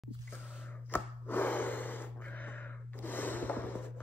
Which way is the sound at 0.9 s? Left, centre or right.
Left.